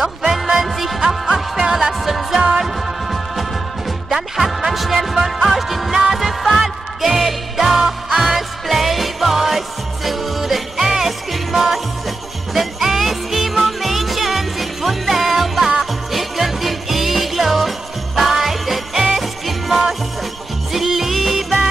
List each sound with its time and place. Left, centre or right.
0.3 s music: centre